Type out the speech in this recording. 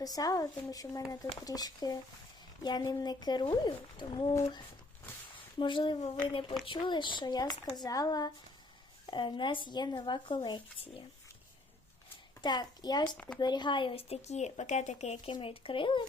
Писала, тому що в мене тут трішки я ним не керую, тому, можливо, ви не почули, що я сказала, у нас є нова колекція. Так, я ось зберігаю ось такі пакетики, які ми відкрили.